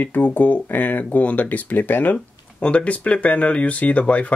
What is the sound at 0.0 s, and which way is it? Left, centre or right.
Speech, left.